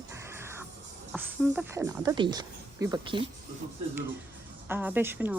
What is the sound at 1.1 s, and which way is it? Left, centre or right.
Speech, centre.